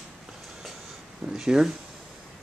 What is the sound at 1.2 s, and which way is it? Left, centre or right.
Speech, centre.